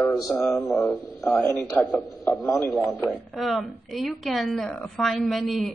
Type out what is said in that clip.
Terrorism or any type of money laundering. You can find many